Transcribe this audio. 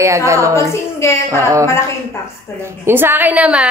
Kaya ganon. Pag single, malaki yung tax talaga. Yung sa akin naman,